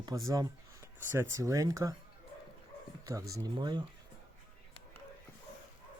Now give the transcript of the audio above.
Пазам вся ціленька. Так, знімаю.